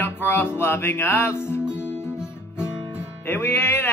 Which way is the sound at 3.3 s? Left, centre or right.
Left.